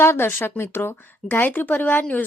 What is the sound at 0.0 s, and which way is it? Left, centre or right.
Speech, left.